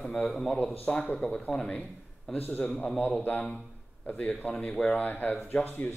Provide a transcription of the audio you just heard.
From a model of a cyclical economy, and this is a model done of the economy where I have just used